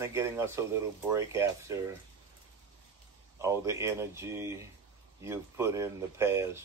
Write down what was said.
Getting us a little break after all the energy you've put in the past.